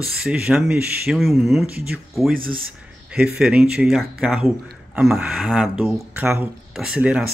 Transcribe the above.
Você já mexeu em um monte de coisas referente aí a carro amarrado, carro aceleração.